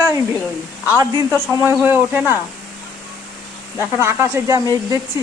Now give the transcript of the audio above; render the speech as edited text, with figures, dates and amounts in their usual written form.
আমি বেরোই, আর দিন তো সময় হয়ে ওঠে না। এখন আকাশে যা মেঘ দেখছি।